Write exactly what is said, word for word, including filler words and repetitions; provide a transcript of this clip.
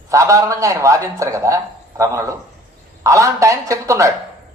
సాధారణంగా ఆయన వాదించరు కదా రమణులు, అలాంటి ఆయన చెబుతున్నాడు.